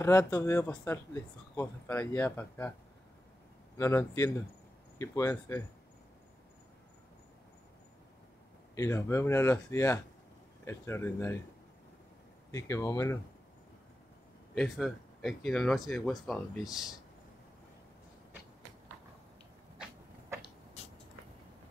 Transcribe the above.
Rato veo pasar estas cosas para allá, para acá. No lo entiendo. ¿Qué pueden ser? Y los veo a una velocidad extraordinaria. Así que más o menos eso es aquí en la noche de West Palm Beach.